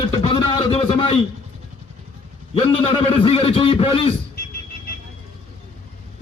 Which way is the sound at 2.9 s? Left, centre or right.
Centre.